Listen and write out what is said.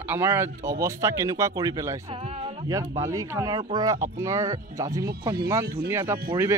আমাৰ অৱস্থা কেনেকুৱা কৰি পেলাইছে। ইয়াত বালিখানৰ পৰা আপোনাৰ জাঁজীমুখখন ইমান ধুনীয়া এটা পৰিৱেশ।